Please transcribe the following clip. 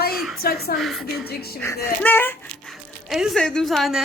Ay, truck sahnesi gelecek şimdi. Ne? En sevdiğim sahne.